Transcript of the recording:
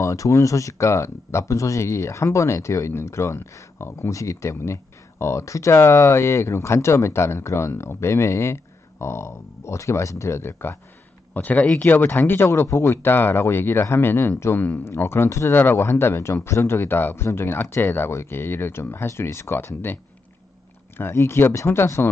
좋은 소식과 나쁜 소식이 한 번에 되어 있는 그런 공시이기 때문에 투자의 그런 관점에 따른 그런 매매에 어떻게 말씀드려야 될까? 제가 이 기업을 단기적으로 보고 있다라고 얘기를 하면은 좀 그런 투자자라고 한다면 좀 부정적이다, 부정적인 악재라고 이렇게 얘기를 좀 할 수는 있을 것 같은데, 이 기업의 성장성을